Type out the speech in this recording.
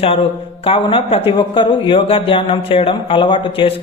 కావున ప్రతి ఒక్కరూ యోగా ధ్యానం చేయడం అలవాటు చేసుకో.